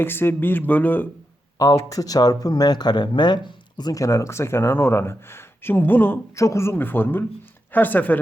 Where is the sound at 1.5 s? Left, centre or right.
Left.